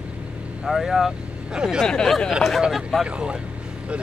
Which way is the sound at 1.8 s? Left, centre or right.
Centre.